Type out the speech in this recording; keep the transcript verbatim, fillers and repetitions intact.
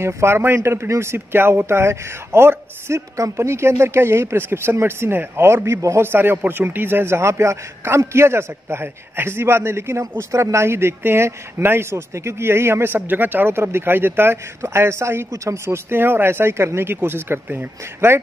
Pharma entrepreneurship क्या होता है और सिर्फ कंपनी के अंदर क्या यही प्रिस्क्रिप्शन मेडिसिन है, और भी बहुत सारे अपॉर्चुनिटीज़ हैं जहां पे काम किया जा सकता है, ऐसी बात नहीं, लेकिन हम उस तरफ ना ही देखते हैं ना ही सोचते हैं, क्योंकि यही हमें सब जगह चारों तरफ दिखाई देता है। तो ऐसा ही कुछ हम सोचते हैं और ऐसा ही करने की कोशिश करते हैं, राइट।